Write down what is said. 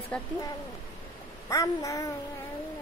Karti.